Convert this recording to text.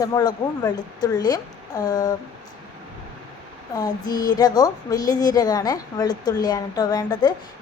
പച്ചമുളകും വെളുത്തുള്ളിയും ജീരകവും, വലിയ ജീരകമാണ്, വെളുത്തുള്ളിയാണ് കേട്ടോ വേണ്ടത്.